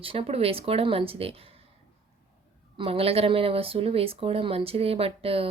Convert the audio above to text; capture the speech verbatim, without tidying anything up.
ఇచ్చినప్పుడు వేసుకోవడం మంచిదే, మంగళకరమైన వస్తువులు వేసుకోవడం మంచిదే. బట్.